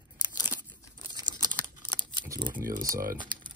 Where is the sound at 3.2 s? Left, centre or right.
Centre.